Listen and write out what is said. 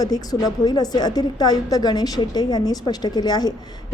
अधिक सुलभ होईल, असे अतिरिक्त आयुक्त गणेश शेट्टे यांनी स्पष्ट केले आहे.